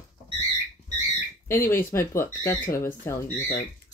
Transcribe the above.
Anyways, my book. That's what I was telling you about.